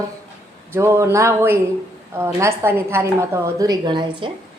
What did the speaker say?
જો ના હોય નાસ્તાની થાળીમાં તો અધૂરી ગણાય છે.